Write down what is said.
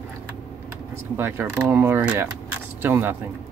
Let's go back to our blower motor. Yeah, still nothing.